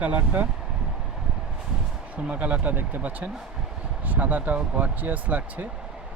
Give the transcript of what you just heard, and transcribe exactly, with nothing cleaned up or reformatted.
কালারটা, সুরমা কালারটা দেখতে পাচ্ছেন, সাদাটাও গর্জিয়াস লাগছে।